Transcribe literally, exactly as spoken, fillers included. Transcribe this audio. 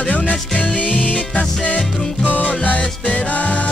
De una esquelita se truncó la esperanza.